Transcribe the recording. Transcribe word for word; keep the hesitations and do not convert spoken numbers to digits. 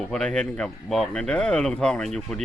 ผู้ใดเห็นกับบอกแหน่เด้อลุงทองน่ะอยู่ผู้เดียว.